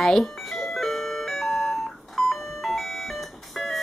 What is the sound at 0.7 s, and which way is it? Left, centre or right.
Doorbell, centre.